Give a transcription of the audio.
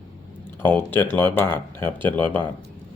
เอา700 บาทนะครับ700 บาท